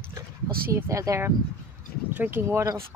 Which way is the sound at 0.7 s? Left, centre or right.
Right.